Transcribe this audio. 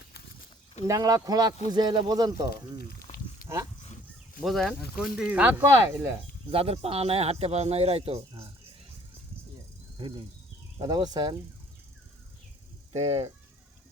ন্যাংলা খোঁড়া কুজে এলে বোঝেন তো? হ্যাঁ, বোঝেন? কোন দিকে? কাক কয় এলে? যাদের পা নাই, হাঁটতে পারে না, এরাই তো। কথা বলছেন তে।